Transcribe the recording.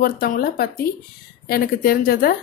ஒருத்தவங்கள பற்றி எனக்கு தெரிஞ்சதை.